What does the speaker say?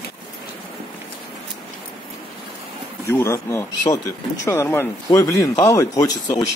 Юра, ну, шо ты? Ничего, нормально. Ой, блин, хавать хочется очень.